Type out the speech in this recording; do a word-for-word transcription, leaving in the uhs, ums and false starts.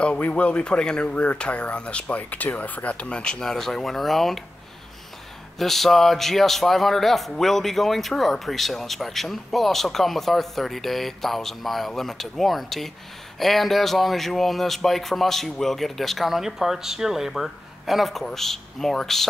Oh, we will be putting a new rear tire on this bike too. I forgot to mention that as I went around. This uh, G S five hundred F will be going through our pre-sale inspection. Will also come with our thirty day, thousand mile limited warranty. And as long as you own this bike from us, you will get a discount on your parts, your labor, and of course, more accessories.